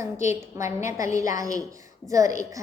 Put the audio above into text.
संकेत मानण्यात आलेला आहे. जर एखाद्या.